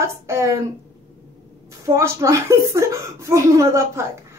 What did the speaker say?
And 4 strands from another pack.